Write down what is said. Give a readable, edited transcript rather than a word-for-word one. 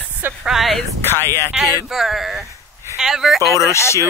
Surprise. Kayaking. Ever. Ever, photo shoot.